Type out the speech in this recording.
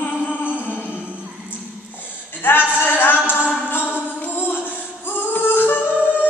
And I said, I don't know. Ooh.